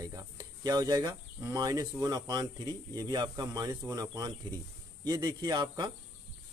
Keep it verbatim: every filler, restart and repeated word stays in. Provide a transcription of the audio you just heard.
क्या हो जाएगा? Minus one upon three, ये भी आपका minus one upon three. ये देखिए आपका।